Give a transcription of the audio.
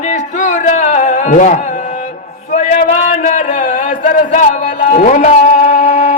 निष्ठुर। वा। सोय वानर सरसावला। ओला।